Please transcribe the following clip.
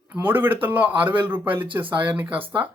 3 విడతల్లో 6,000 రూపాయలు ఇచ్చే సాయాన్ని కాస్త